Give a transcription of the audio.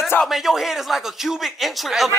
Talk, man. Your head is like a cubic inch of